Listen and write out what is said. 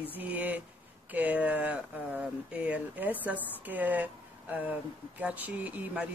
که ALS است که گرچه این مریض.